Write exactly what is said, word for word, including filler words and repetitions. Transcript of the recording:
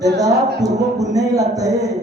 त्याका पूर्व पुण्याई लागतंय.